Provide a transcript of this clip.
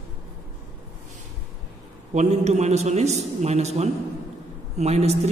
1 into minus 1 is minus 1, minus 3.